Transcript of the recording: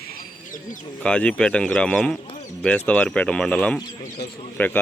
కాజీపేట గ్రామం, బేస్తవారిపేట మండలం, ప్రకాశం.